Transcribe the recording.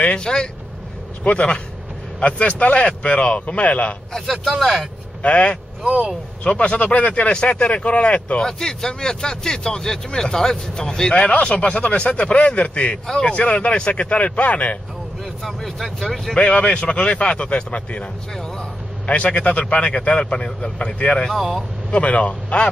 Sì. Ascolta, ma a sta letto però, com'è là? A sta letto? Eh? Oh. Sono passato a prenderti alle 7 e eri ancora a letto. Ma zitto, zitto, zitto, zitto. Eh no, sono passato alle 7 a prenderti. Oh. Che c'era da andare a insacchettare il pane. Oh, mi sta. Beh, vabbè, insomma, cosa hai fatto te stamattina? Sì, allora. Hai insacchettato il pane che te dal panettiere? No. Come no? Ah,